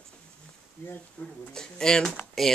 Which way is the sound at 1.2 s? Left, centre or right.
Left.